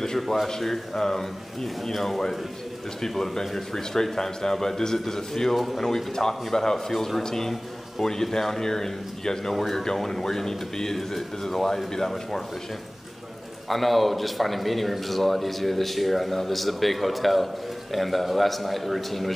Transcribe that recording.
The trip last year, there's people that have been here three straight times now, but does it feel, I know we've been talking about how it feels routine, but when you get down here and you guys know where you're going and where you need to be, does it allow you to be that much more efficient? I know just finding meeting rooms is a lot easier this year. I know this is a big hotel, and last night the routine was